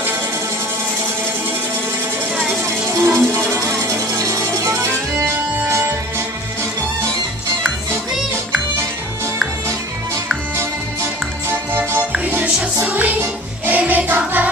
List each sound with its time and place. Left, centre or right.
2.6 s music: right
3.5 s music: right
12.8 s music: right